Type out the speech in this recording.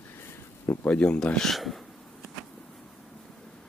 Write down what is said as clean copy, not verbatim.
Ну, пойдем дальше.